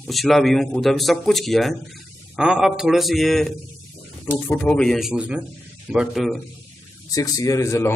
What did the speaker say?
उछला भी हूँ, कूदा भी, सब कुछ किया है। हाँ, अब थोड़े से ये टूट फूट हो गई है शूज़ में, but 6 year is a long।